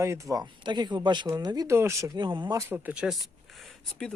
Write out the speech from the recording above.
2.2. Так як ви бачили на відео, що в нього масло тече з-під.